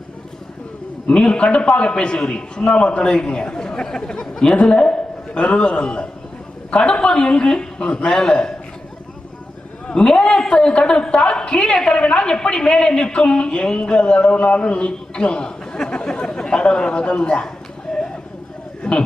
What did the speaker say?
நீர் கடுப்பாக பேசுகிறீர். சுண்ணாம்பு தடவிக்குங்க. எதுல? பெருவிரல்ல. கடுப்பது எங்கு? மேல. மேலே கடுத்தால் கீழே தடவினால் எப்படி மேலே நிற்கும்? எங்க தடவுனாலும் நிற்கும். தடவுற விதம் தான்.